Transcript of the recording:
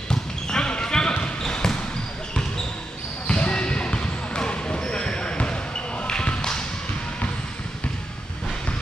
下个，下个。